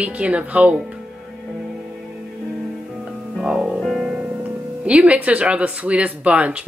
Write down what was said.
Beacon of hope. Oh, you mixers are the sweetest bunch,